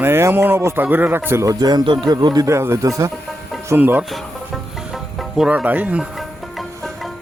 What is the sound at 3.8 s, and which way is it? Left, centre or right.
Speech, right.